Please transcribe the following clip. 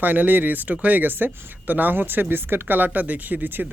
Finally restock হয়ে গেছে। তো না হচ্ছে বিস্কিট কালারটা দেখিয়ে দিচ্ছি।